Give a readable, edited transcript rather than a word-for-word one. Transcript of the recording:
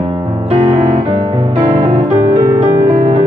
(no speech)